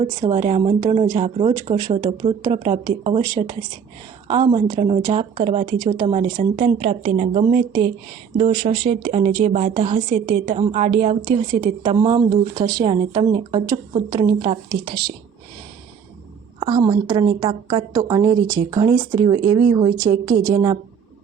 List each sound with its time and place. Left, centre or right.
0.0 s a woman's voice: centre
16.6 s a woman's voice: centre